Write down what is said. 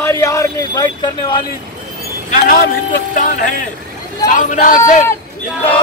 हमारी army fight करने वाली का नाम हिंदुस्तान है। सामना से।